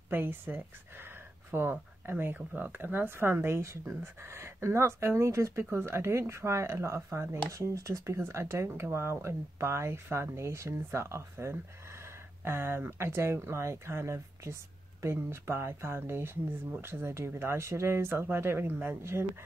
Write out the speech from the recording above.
Basics for a makeup look, and that's foundations. And that's only just because I don't try a lot of foundations, just because I don't go out and buy foundations that often. I don't like kind of just binge buy foundations as much as I do with eyeshadows. That's why I don't really mention.